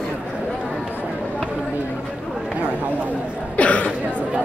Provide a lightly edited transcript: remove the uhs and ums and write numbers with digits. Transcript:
Could be, I don't know how long.